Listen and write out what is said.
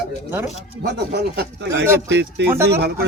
ধরো। তেজ নেই ভালো করে।